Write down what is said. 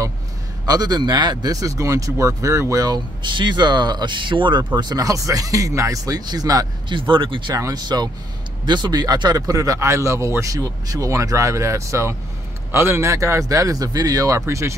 Other than that, this is going to work very well. She's a shorter person, I'll say nicely. She's not, she's vertically challenged. So this will be, I try to put it at eye level where she will want to drive it at. So other than that, guys, that is the video. I appreciate you.